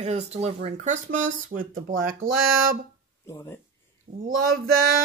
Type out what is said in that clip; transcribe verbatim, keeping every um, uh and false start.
Is Delivering Christmas with the Black Lab. Love it. Love that.